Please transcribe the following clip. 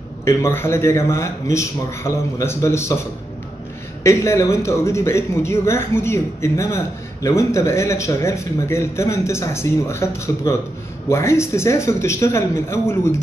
المرحلة دي يا جماعة مش مرحلة مناسبة للسفر، الا لو انت already بقيت مدير رايح مدير. إنما لو انت بقالك شغال في المجال 8 9 سنين واخدت خبرات وعايز تسافر تشتغل من أول وجديد.